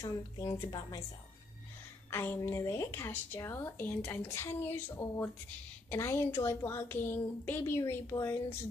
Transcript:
Some things about myself. I am Nevaeh Castro, and I'm 10 years old, and I enjoy vlogging, baby reborns,